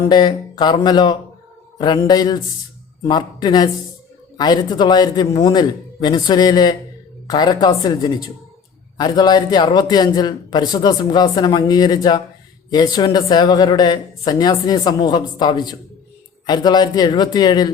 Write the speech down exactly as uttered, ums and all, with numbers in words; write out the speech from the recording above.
Monte Carmelo റെൻഡൈൽസ് Martinez ആയിരത്തി തൊള്ളായിരത്തി മൂന്നിൽ വെനിസ്വേലയിലെ കാരക്കാസിൽ ജനിച്ചു. ആയിരത്തി തൊള്ളായിരത്തി അറുപത്തി അഞ്ചിൽ പരിശുദ്ധ സിംഹാസനം അംഗീകരിച്ച യേശുവിന്റെ സേവകരുടെ സന്യാസിനി സമൂഹം സ്ഥാപിച്ചു. ആയിരത്തി തൊള്ളായിരത്തി എഴുപത്തിയേഴിൽ.